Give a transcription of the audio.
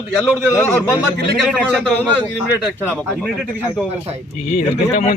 ಎಲ್ಲರದ್ದು ಅವ್ರು ಬಂದ್ ಮತ್ತೆ ಇಲ್ಲಿ ಕೆಲಸ ಮಾಡ್ಲತ್ತಾರ, ಇಮಿಡಿಯೇಟ್ ಆಕ್ಷನ್ ಆಗ್ಬೇಕು. ಇಮಿಡಿಯೇಟ್ ಆಕ್ಷನ್ ತಗೋಬೇಕು. ಈಗ ಇದಕ್ಕಿಂತ.